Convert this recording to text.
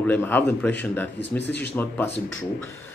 I have the impression that his message is not passing through.